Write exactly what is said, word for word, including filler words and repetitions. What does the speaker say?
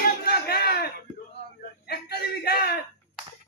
একটা দিবি।